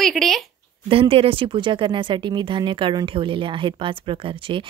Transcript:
इकडे. धनतेरसची पूजा करण्यासाठी मी धान्य काढून ठेवलेले आहेत 5 प्रकारचे.